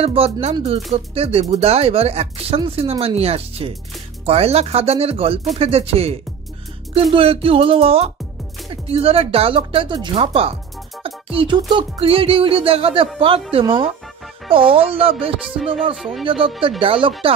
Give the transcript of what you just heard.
বদনাম দূর করতে দেবুদা এবার অ্যাকশন সিনেমা নিয়ে আসছে, কয়লা খাদানের গল্প ফেদেছে। কিন্তু এ কি হলো বাবা, টিজারের ডায়লগটাই তো ঝাঁপা, কিছু তো ক্রিয়েটিভিটি দেখাতে পারতে মামা। All the best সিনেমার সঞ্জয় দত্তের ডায়লগটা।